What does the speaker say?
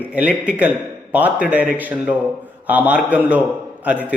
Elliptical path డైరెక్షన్లో ఆ మార్గంలో అది.